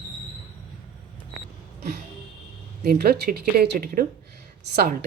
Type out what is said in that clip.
దీంట్లో చిటికెడే చిటికెడు సాల్ట్.